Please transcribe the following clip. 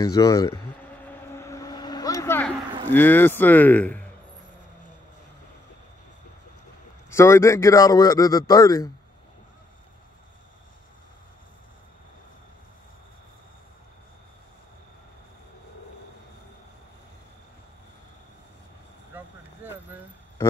Enjoying it. 25. Yes, sir. So it didn't get all the way up to the 30. Go pretty good, man.